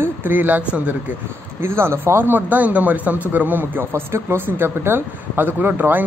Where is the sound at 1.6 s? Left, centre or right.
Right.